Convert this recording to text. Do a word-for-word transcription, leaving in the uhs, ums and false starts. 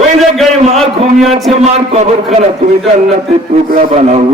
ওই জায়গায় মা ঘুমিয়ে আছে, মার কবরখানা তুমি জান্নাতের টুকরা বানাও।